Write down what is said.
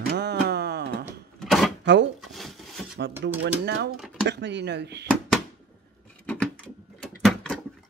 Ah. Ho, wat doen we nou? Weg met die neus.